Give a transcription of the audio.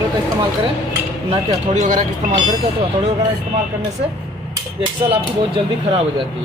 का इस्तेमाल करें, ना कि हथौड़ी वगैरह का इस्तेमाल करें। तो हथौड़ी वगैरह इस्तेमाल करने से एक्सल आपकी बहुत जल्दी ख़राब हो जाती है।